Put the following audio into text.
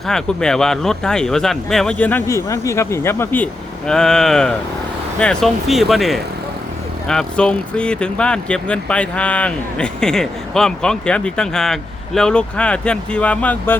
ค่าคุณแม่ว่าลดได้ว่าสั้นแม่มายืนทั้งพี่มาทั้งพี่ครับพี่ยับมาพี่ เออ แม่ส่งฟรีป่ะนี่ ครับส่งฟรีถึงบ้านเก็บเงินปลายทาง พร้อมของแถมอีกต่างหาก แล้วลูกค้าเท่นที่ว่ามาเบิง